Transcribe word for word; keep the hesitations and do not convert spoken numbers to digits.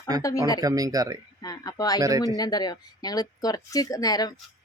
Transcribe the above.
ഉണക്കമീൻ കറി. ഉണക്കമീൻ കറി. ആ, അപ്പൊ അതിന് മുന്നേ എന്താ അറിയോ, ഞങ്ങള് കുറച്ച് നേരം.